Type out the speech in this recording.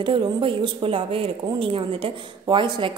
ரொம்ப யூஸ்ஃபுல்லாகவே இருக்கும். நீங்கள் வந்துட்டு வாய்ஸ்.